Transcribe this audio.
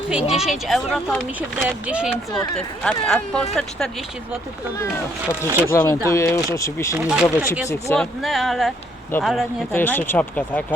10 euro to mi się wydaje jak 10 zł, a w Polsce 40 zł to dużo. Patryczek lamentuje już, oczywiście niezdrowe chipsy Patryczek jest chce. głodny, ale nie Dobra, i to ten. jeszcze czapka taka.